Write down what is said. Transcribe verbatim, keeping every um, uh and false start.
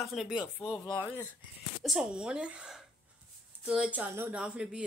Not gonna be a full vlog. It's, it's a warning to let y'all know that I'm gonna be.